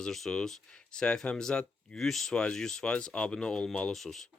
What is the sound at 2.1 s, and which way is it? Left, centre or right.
Speech, centre.